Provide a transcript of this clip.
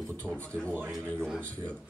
På 12:e våningen i Rågsved.